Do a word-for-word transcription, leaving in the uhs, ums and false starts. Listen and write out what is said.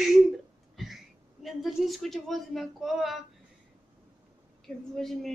На брзинско ќе возиме кола. Ќе возиме.